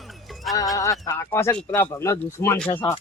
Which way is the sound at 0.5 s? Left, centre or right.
Centre.